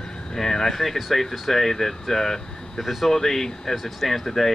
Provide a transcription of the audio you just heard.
And I think it's safe to say that the facility as it stands today